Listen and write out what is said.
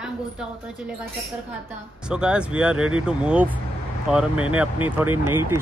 होता होता चलेगा, चक्कर खाता। So guys we are ready to move और मैंने अपनी थोड़ी नई टी।